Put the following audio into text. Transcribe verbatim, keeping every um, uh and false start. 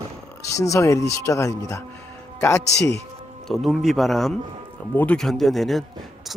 신성 엘이디 십자가입니다. 까치, 또 눈비바람 모두 견뎌내는.